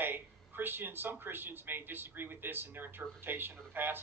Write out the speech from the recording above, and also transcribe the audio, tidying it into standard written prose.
Some Christians may disagree with this in their interpretation of the passage.